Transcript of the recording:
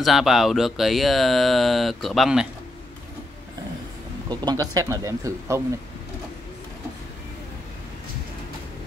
Ra vào được cái cửa băng này. Có cái băng cassette này để em thử không này.